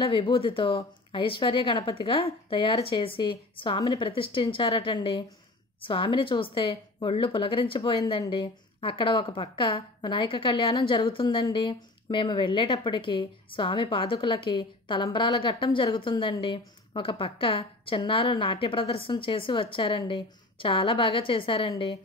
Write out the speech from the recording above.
విభూతితో ఐశ్వర్య గణపతిగా తయారు చేసి స్వామిని ప్రతిష్ఠించారటండి. స్వామిని చూస్తే ఒళ్ళు పులకరించిపోయిందండి. అక్కడ ఒక పక్క వినాయక కళ్యాణం జరుగుతుందండి. మేము వెళ్ళేటప్పటికి స్వామి పాదుకలకి తలంబ్రాల ఘట్టం జరుగుతుందండి. ఒక పక్క చిన్నారులు నాట్య ప్రదర్శన చేసి వచ్చారండి. చాలా బాగా చేశారండి.